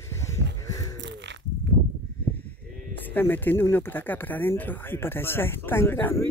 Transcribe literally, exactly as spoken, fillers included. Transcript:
Se va metiendo uno por acá, por adentro y por allá. Es tan grande.